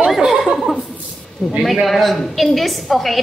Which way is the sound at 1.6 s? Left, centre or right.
Centre.